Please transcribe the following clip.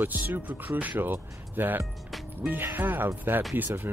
It's super crucial that we have that piece of